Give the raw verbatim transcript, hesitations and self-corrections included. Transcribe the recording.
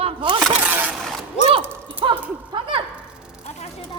오! 잠깐! 아, 다시.